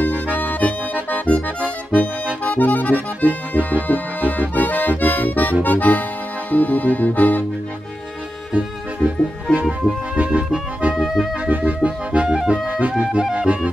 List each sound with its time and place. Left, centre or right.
0.4 s accordion: left
3.3 s accordion: right
3.8 s accordion: left
6.5 s music: left
8.5 s music: right
11.0 s music: centre
11.4 s music: right; by 13.5 s centre